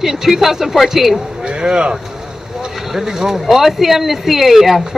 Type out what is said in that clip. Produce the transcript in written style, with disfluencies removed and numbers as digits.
In 2014. Yeah. OCM nisiye.